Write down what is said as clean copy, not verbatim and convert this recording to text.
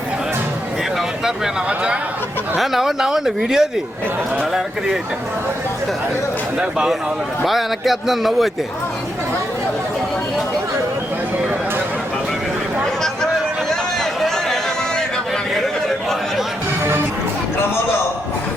మీరు నవ్వుతారు, మేము నవ్వచ్చా? నవ్వండి నవ్వండి, వీడియోది. బాగా వెనక్కి వేస్తున్నాను నవ్వు అయితే. క్రమంలో.